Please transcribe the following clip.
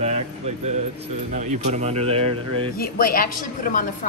Back like that. So now you put them under there, right? Yeah, we actually put them on the front.